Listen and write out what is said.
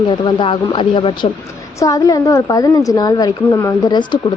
வந்து ஆகும் அதிகபட்சம். ஸோ அதுலேருந்து ஒரு 15 நாள் வரைக்கும் நம்ம வந்து ரெஸ்ட்.